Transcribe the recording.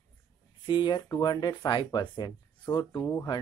See here 205%. So